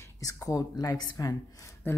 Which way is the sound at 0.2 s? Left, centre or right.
Left.